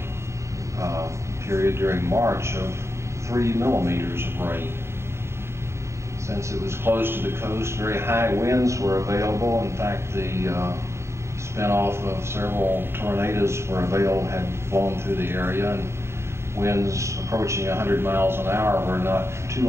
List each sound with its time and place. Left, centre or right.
0.7 s a man's voice: right
6.3 s a man's voice: right